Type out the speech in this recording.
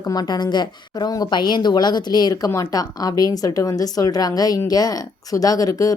இருக்க மாட்டானுங்க. அப்புறம் உங்கள் பையன் இந்த உலகத்துலேயே இருக்க மாட்டான் அப்படின்னு சொல்லிட்டு வந்து சொல்கிறாங்க. இங்கே சுதாகருக்கு.